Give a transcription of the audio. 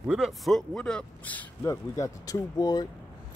What up, foot? What up? Look, we got the two board.